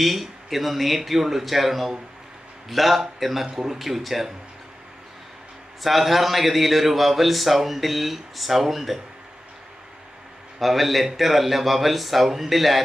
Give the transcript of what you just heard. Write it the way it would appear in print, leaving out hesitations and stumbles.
എന്ന് നീട്ടിയുള്ള ഉച്ചാരണവും ദ എന്ന കുറുക്കി ഉച്ചാരണവും. സാധാരണഗതിയിൽ ഒരു vowel sound, vowel letter അല്ല, വവൽ സൗണ്ടിൽ.